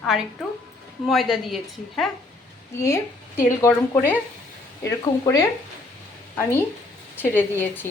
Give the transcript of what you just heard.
আর একটু ময়দা দিয়েছি। হ্যাঁ, দিয়ে তেল গরম করে এরকম করে আমি ছেড়ে দিয়েছি।